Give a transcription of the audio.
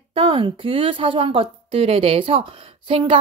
했던 그 사소한 것들에 대해서 생각.